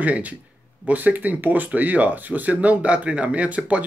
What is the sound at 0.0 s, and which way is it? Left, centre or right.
Speech, right.